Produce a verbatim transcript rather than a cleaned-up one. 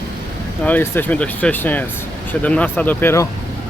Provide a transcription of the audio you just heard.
Ale jesteśmy dość wcześnie, jest siedemnasta dopiero.